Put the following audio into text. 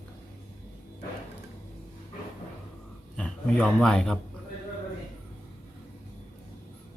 ไม่ยอมไหวครับ